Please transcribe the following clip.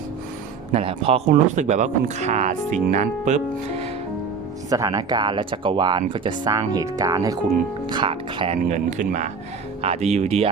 นั่นแหละพอคุณรู้สึกแบบว่าคุณขาดสิ่งนั้นปุ๊บ สถานการณ์และจักรวาลก็จะสร้างเหตุการณ์ให้คุณขาดแคลนเงินขึ้นมา อาจจะอยู่ดี